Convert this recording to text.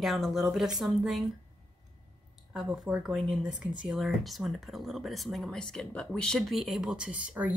Down a little bit of something before going in this concealer. I just wanted to put a little bit of something on my skin, but we should be able to, or